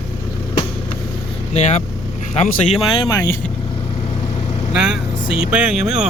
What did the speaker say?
เนี่ยครับทำสีมาใหม่ นะสีแป้งยังไม่ออก